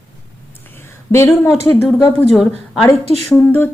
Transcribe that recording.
বেলুড় মঠের দুর্গাপুজোর আরেকটি সুন্দর